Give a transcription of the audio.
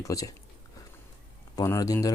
পচে। 15 দিন ধরে।